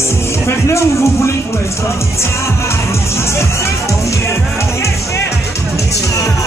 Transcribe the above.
Faites-le où vous voulez pour l'instant.